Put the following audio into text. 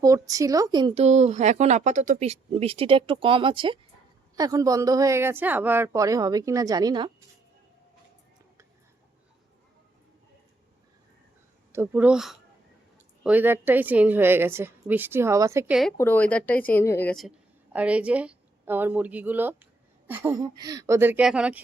পড়ছিল, কিন্তু এখন আপাতত বৃষ্টিটা একটু কম আছে, এখন বন্ধ হয়ে গেছে, আবার পরে হবে কিনা জানি না। তো পুরো ওয়েদারটাই চেঞ্জ হয়ে গেছে, বৃষ্টি হওয়া থেকে পুরো ওয়েদারটাই চেঞ্জ হয়ে গেছে। আর এই যে আমার মুরগিগুলো, ওদেরকে এখনো।